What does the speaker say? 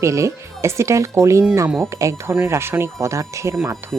পেলে acetyl choline নামক এক ধরনের রাসায়নিক পদার্থের মাধ্যমে।